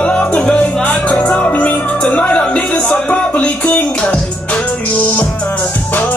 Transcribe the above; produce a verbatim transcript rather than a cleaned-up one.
Often, babe, come talk to me. Tonight I did it so properly, couldn't get girl, you mine.